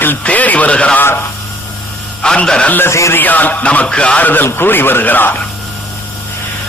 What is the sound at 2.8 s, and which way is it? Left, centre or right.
Speech, left.